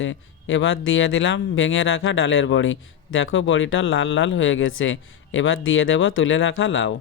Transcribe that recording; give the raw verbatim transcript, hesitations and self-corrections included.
এবার দিয়ে দিলাম ভেঙে রাখা ডালের বড়ি। দেখো বড়িটা লাল লাল হয়ে গেছে। এবার দিয়ে দেব তুলে রাখা লাউ।